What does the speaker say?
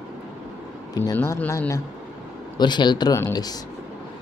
പിന്നെന്ന് പറഞ്ഞാൽ എന്നാ, ഒരു ഷെൽട്ടർ വേണം ഗൈസ്.